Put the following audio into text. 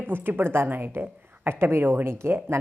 പുഷ്ടിപ്പെടുത്താനായിട്ട് അഷ്ടമി രോഹിണിക്ക്.